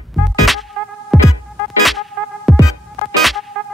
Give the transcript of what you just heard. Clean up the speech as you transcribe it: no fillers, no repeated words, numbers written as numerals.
(no speech)